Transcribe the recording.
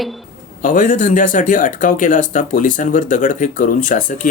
अवैध धंद्यासाठी अटकाव केला असता पोलिसांवर दगडफेक करून शासकीय.